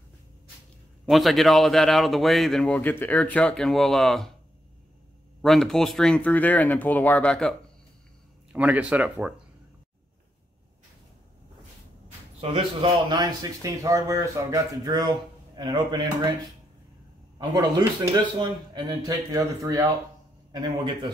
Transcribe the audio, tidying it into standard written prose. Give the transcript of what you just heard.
Once I get all of that out of the way, then we'll get the AirChuck and we'll run the pull string through there and then pull the wire back up. I'm gonna get set up for it. So this is all 9/16 hardware. So I've got the drill and an open end wrench. I'm gonna loosen this one and then take the other three out, and then we'll get the